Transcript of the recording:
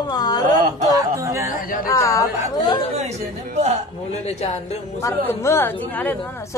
Marah tuh. Apa? Mulai deh Chandra musuh. Markema, cing ada mana?